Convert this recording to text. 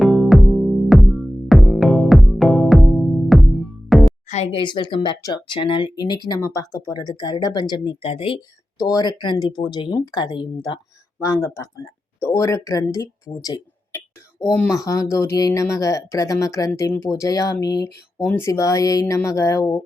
Hi guys, welcome back to our channel. இன்றைக்கி நம்ம பார்க்க போகிறது கருட பஞ்சமி கதை, தோரக்கிரந்தி பூஜையும் கதையும் தான். வாங்க பார்க்கலாம். தோரக்கிரந்தி பூஜை. ஓம் மகா கௌரியை நமக. பிரதம கிரந்திம் பூஜயாமி. ஓம் சிவாயை நமக.